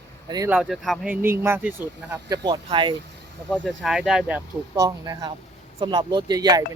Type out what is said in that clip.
อันนี้เราจะทำให้นิ่งมากที่สุดนะครับ จะปลอดภัยแล้วก็จะใช้ได้แบบถูกต้องนะครับสำหรับรถใหญ่ๆ